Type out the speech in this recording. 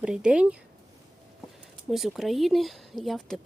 Добрий день. Ми з України, я в